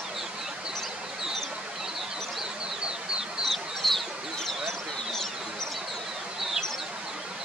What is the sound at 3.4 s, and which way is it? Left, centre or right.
Chicken, centre.